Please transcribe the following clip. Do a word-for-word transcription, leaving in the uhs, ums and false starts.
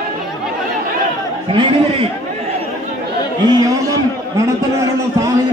സ്നേഹിതരെ, ഈ യോഗം നടത്തുന്നതിനുള്ള സാഹചര്യം.